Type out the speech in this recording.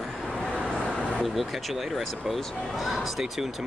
We'll catch you later, I suppose. Stay tuned tomorrow.